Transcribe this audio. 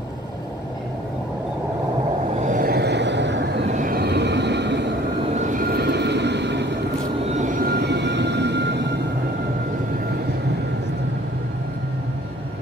(no speech)